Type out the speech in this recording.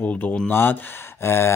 Olduğundan.